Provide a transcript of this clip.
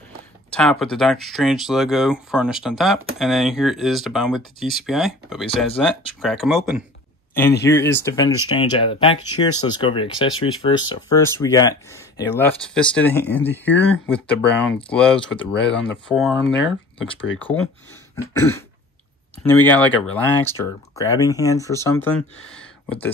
Top with the Doctor Strange logo furnished on top. And then here is the bottom with the DCPI. But besides that, let's crack them open. And here is Defender Strange out of the package here. So let's go over the accessories first. So first we got a left-fisted hand here with the brown gloves with the red on the forearm there. Looks pretty cool. And then we got like a relaxed or grabbing hand for something with the